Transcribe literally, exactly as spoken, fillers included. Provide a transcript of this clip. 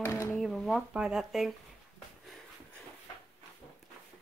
I'm gonna even walk by that thing.